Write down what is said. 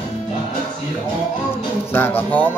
សាក្រហម។